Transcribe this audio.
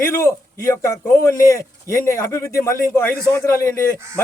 మీరు ఈ యొక్క కోవూరిని ఎన్ని అభివృద్ధి మళ్ళీ ఇంకో 5 సంవత్సరాలు ఏంటి.